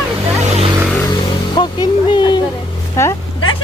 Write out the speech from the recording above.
ফকিন্নি। হ্যাঁ।